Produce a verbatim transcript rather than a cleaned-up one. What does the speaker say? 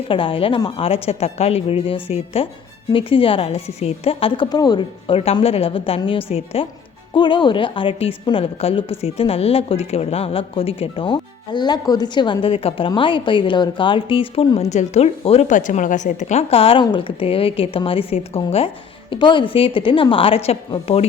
கடாயில் நம்ம அரைச்ச தக்காளி விழுதையும் சேர்த்து, மிக்சி ஜார் அலசி சேர்த்து, அதுக்கப்புறம் ஒரு ஒரு டம்ளர் அளவு தண்ணியும் சேர்த்து, கூட ஒரு அரை டீஸ்பூன் அளவு கல்லுப்பு சேர்த்து நல்லா கொதிக்க விடலாம். நல்லா கொதிக்கட்டும். நல்லா கொதித்து வந்ததுக்கப்புறமா இப்போ இதில் ஒரு கால் டீஸ்பூன் மஞ்சள் தூள், ஒரு பச்சை மிளகாய் சேர்த்துக்கலாம். காரம் உங்களுக்கு தேவைக்கேற்ற மாதிரி சேர்த்துக்கோங்க. இப்போது இது சேர்த்துட்டு நம்ம அரைச்ச பொடி.